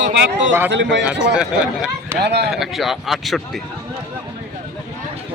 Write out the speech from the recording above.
168।